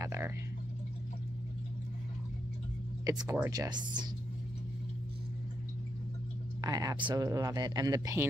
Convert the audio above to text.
It's gorgeous. I absolutely love it. And the paint